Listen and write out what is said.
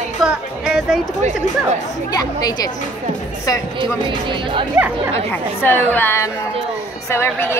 But they devised it themselves. Yeah, they did. So, do you want me to explain? Yeah. Okay. So every year.